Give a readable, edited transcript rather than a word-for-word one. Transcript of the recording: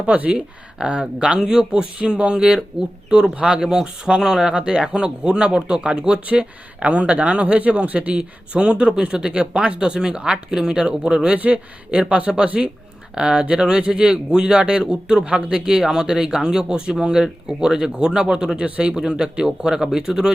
পাশাপাশি গাঙ্গেয় পশ্চিমবঙ্গের উত্তর ভাগ এবং সংলগ্ন এলাকাতে এখনও ঘূর্ণাবর্ত কাজ করছে এমনটা জানানো হয়েছে এবং সেটি সমুদ্রপৃষ্ঠ থেকে 5.8 কিলোমিটার উপরে রয়েছে। এর পাশাপাশি যেটা রয়েছে যে গুজরাটের উত্তর ভাগ থেকে আমাদের এই গাঙ্গেয় পশ্চিমবঙ্গের উপরে যে ঘূর্ণাবর্ত রয়েছে সেই পর্যন্ত একটি অক্ষরেখা বিস্তৃত রয়েছে।